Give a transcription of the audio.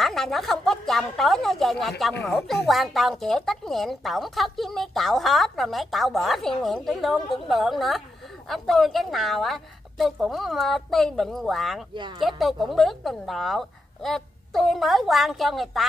Này nó không có chồng, tối nó về nhà chồng ngủ, tôi hoàn toàn chịu trách nhiệm tổn thất với mấy cậu hết rồi, mấy cậu bỏ thì nguyện tôi luôn cũng được nữa. Tôi cái nào á tôi cũng tuy bệnh hoạn chứ tôi cũng biết trình độ, tôi nói quan cho người ta.